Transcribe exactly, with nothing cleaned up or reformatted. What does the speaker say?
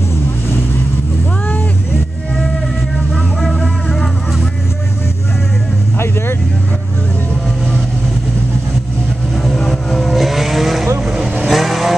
What? Hey, Derek.